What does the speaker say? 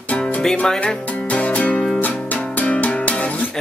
B minor.